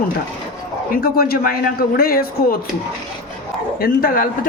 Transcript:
ఇంకా కొంచెం అయినాక కూడా వేసుకోవచ్చు. ఎంత కలిపితే.